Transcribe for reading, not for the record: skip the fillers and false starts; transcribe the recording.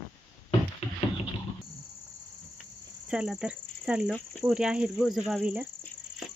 चला तर चाललो. पोरी आहेत गोजूबावीला.